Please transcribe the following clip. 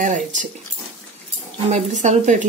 தயாராகிடுச்சு. நம்ம இப்படி சர்வ் பிளேட்டில்.